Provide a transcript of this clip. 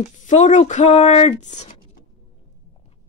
Photo cards.